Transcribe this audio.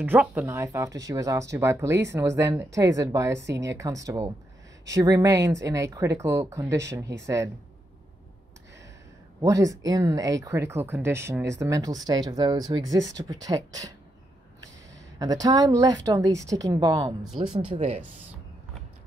Drop the knife after she was asked to by police and was then tasered by a senior constable. She remains in a critical condition, he said. What is in a critical condition is the mental state of those who exist to protect. And the time left on these ticking bombs, listen to this.